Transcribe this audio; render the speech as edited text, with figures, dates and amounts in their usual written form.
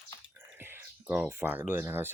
ก็ฝากด้วยนะครับ